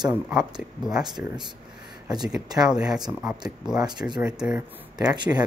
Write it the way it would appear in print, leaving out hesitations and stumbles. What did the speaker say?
Some optic blasters. As you could tell, they had some optic blasters right there. They actually had